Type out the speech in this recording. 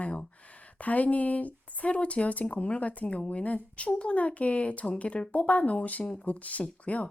다행히 새로 지어진 건물 같은 경우에는 충분하게 전기를 뽑아 놓으신 곳이 있고요.